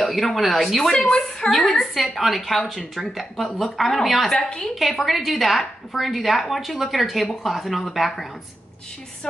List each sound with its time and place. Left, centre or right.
0.0 s a woman's voice: centre
0.9 s a woman's voice: left
1.5 s a woman's voice: centre
4.3 s a woman's voice: centre
4.7 s a woman's voice: centre